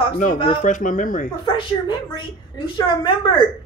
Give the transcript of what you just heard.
No, refresh my memory. Refresh your memory? You should remember.